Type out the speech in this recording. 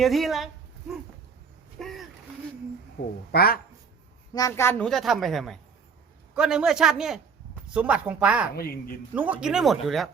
ที่รัก โอ้ป้า งานการหนูจะทำไปทำไม ก็ในเมื่อชาตินี้สมบัติของป้า ไม่ยืนยืน หนูก็กินไม่หมดอยู่แล้ว